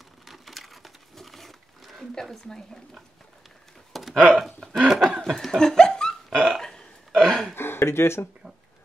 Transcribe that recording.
I think that was my hand. Ready, Jason?